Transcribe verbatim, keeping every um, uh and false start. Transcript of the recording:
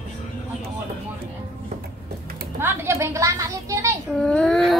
មកទៅយកបេងកាឡាមកលាបជាងនេះ។